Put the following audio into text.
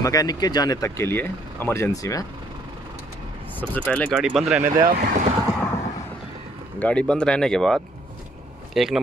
Mechanic के जाने तक के लिए इमरजेंसी में। सबसे पहले गाड़ी बंद रहने दें आप। गाड़ी बंद रहने के बाद एक नंबर।